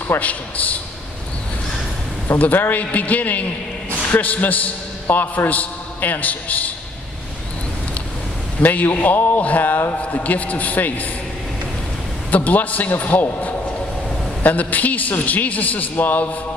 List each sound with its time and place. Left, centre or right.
0.2 s a man's voice: left
2.3 s a man's voice: left
8.5 s a man's voice: left
12.3 s a man's voice: left